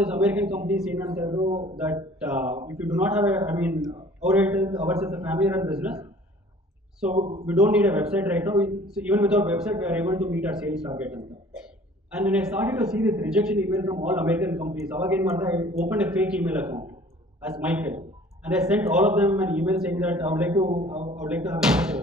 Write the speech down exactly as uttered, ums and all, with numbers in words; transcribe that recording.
American companies ಏನಂತಂದ್ರು that if you do not have, I mean, ಅವ್ರು ಹೇಳ್ತಾರೆ, ours is a family run business, so we don't need a website right now. So even without website, we are able to meet our sales target ಅಂತ. And when I started to see this rejection email from all American companies, ಅವಾಗ ಏನು ಮಾಡಿದೆ, I opened a fake email account as Michael, and I sent all of them an email saying that I would like to I would like to have a.